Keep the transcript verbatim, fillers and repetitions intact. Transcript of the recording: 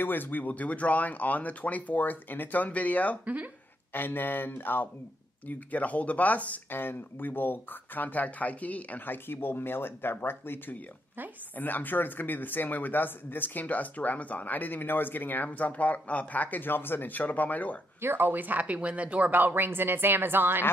Is we will do a drawing on the twenty-fourth in its own video, mm-hmm. and then uh, you get a hold of us, and we will contact HiKey, and HiKey will mail it directly to you. Nice. And I'm sure it's gonna be the same way with us. This came to us through Amazon. I didn't even know I was getting an Amazon pro- uh, package, and all of a sudden it showed up on my door. You're always happy when the doorbell rings and it's Amazon.